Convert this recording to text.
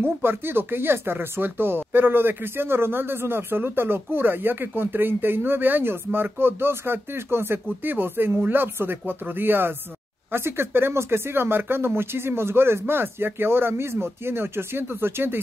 Un partido que ya está resuelto. Pero lo de Cristiano Ronaldo es una absoluta locura, ya que con 39 años marcó dos hat-tricks consecutivos en un lapso de 4 días. Así que esperemos que siga marcando muchísimos goles más, ya que ahora mismo tiene 885.